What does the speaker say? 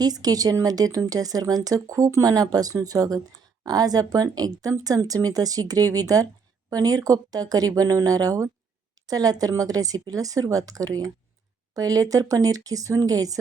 तीच किचनमध्ये तुमच्या सर्वांचं खूप मनापासून स्वागत. आज आपण एकदम चमचमीत अशी ग्रेव्हीदार पनीर कोफ्ता करी बनवणार आहोत. चला तर मग रेसिपीला सुरुवात करूया. पहिले तर पनीर खिसून घ्यायचं.